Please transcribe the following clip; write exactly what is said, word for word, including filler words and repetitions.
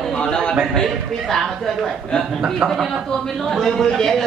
ไม่ไม่ พี่สามาช่วยด้วย พี่ก็ยังเอาตัวไม่รอด มือมือเย็น